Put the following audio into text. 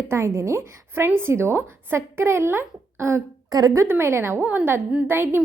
ಇದ್ದೀನಿ ಫ್ರೆಂಡ್ಸ್. ಇದು ಸಕ್ಕರೆ ಎಲ್ಲ ಕರಗಿದ ಮೇಲೆ ನಾವು ಒಂದು 15 ನಿಮಿಷ.